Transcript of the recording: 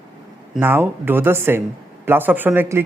Now do the same. Plus অপশনে click.